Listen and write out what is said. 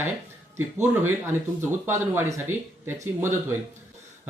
आहे ती पूर्ण होईल आणि तुमचं उत्पादन वाढीसाठी त्याची मदत होईल.